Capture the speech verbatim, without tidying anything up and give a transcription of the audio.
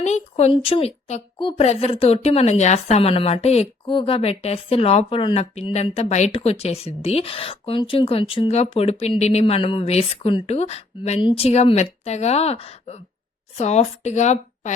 కొంచెం తక్కువ ప్రెజర్ తోటి మనం చేస్తామన్నమాట. ఎక్కువగా పెట్టేస్తే లోపల ఉన్న పిండి అంతా బయటకు వచ్చేసిద్ది. కొంచెం కొంచెంగా పొడిపిండిని మనము వేసుకుంటూ మంచిగా మెత్తగా సాఫ్ట్గా.